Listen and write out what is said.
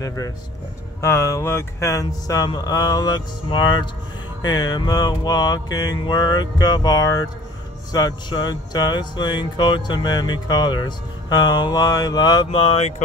Universe. But I look handsome, I look smart, am a walking work of art. Such a dazzling coat of many colors, how I love my coat.